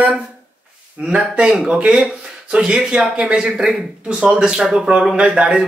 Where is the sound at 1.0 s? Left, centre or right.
Centre.